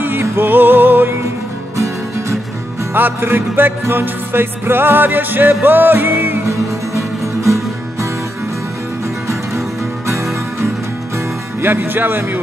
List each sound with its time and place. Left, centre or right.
0.0 s music: right
1.8 s music: right
2.9 s music: right
6.4 s music: right
11.6 s music: right